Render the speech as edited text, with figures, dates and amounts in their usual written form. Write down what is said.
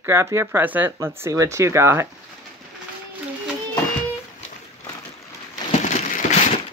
Grab your present. Let's see what you got.